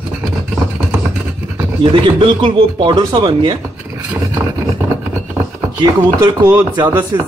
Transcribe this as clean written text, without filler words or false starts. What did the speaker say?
ये देखिए बिल्कुल वो पाउडर सा बन गया। ये कबूतर को ज्यादा से